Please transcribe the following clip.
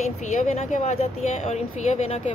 Inferior vena cava आ जाती है और इंफीरियर वेना के।